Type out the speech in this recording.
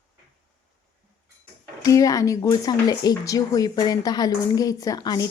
तीळ आणि गूळ चांगलं एकजीव होईपर्यंत हलवून घ्यायचं आणि.